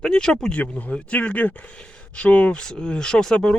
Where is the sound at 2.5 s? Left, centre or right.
Centre.